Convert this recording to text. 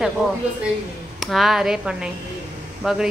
હા રે, પણ નહીં બગડી.